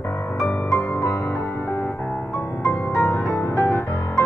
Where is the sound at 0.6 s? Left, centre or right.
Left.